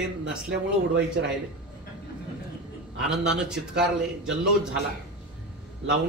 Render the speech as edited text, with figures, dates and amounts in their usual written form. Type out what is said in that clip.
नसल्यामुळं उडवायचे राहिले. आनंदानं चित्कारले, जल्लोष झाला. लावणी.